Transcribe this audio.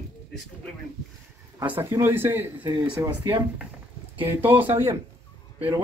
Discúlpeme. Hasta aquí uno dice, Sebastián, que todo está bien, pero